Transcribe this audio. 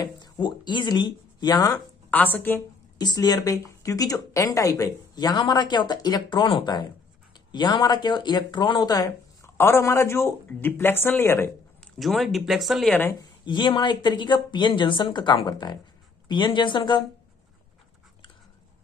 वो इजिली यहां आ सके इस लेयर पे, क्योंकि जो एन टाइप है यहां हमारा क्या होता है, इलेक्ट्रॉन होता है, यहां हमारा क्या इलेक्ट्रॉन होता है। और हमारा जो डिप्लेक्शन लेयर है, जो हमारी डिप्लेक्शन लेयर है, ये हमारा एक तरीके का पीएन जंक्शन का काम करता है, पीएन जंक्शन का।